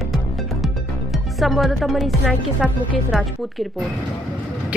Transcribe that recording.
संवाददाता मनीष नायक के साथ मुकेश राजपूत की रिपोर्ट।